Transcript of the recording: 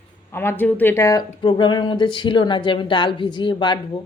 আমার যেহেতু এটা প্রোগ্রামের মধ্যে ছিল না যে আমি ডাল ভিজিয়ে বাটবো।